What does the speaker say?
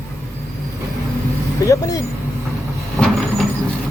ขยับมาอีก